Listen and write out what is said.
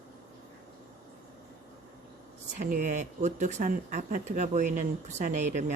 산 위에 우뚝 선 아파트가 보이는 부산에 이르면.